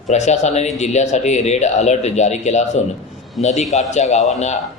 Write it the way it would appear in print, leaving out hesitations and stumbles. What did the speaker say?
प्रशासनाने जिल्ह्यासाठी red alert जारी केला असून नदीकाठच्या गावांना.